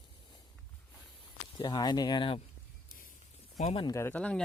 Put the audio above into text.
เสียหายแน่นะครับ หัวมันก็กำลัง